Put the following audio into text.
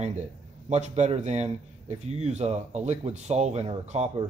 It. Much better than if you use a liquid solvent or a copper.